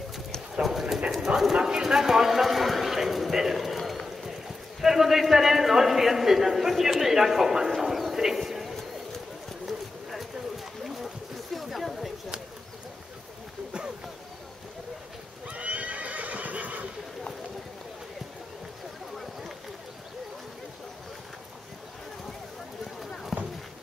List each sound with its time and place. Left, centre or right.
0.6 s clip-clop: centre
1.1 s speech: centre
3.7 s run: centre
4.8 s a man's voice: centre
11.5 s a sound: centre
15.4 s horse: right
23.3 s clip-clop: centre